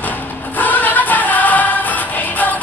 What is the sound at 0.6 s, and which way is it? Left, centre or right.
Music, left.